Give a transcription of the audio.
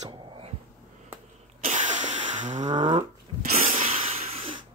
Soul.